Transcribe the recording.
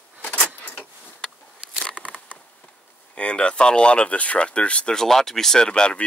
And I thought a lot of this truck. There's a lot to be said about a